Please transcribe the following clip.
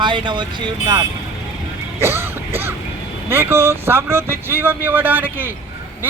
ఆయన వచ్చి ఉన్నాడు. నీకు సమృద్ధి జీవం ఇవ్వడానికి.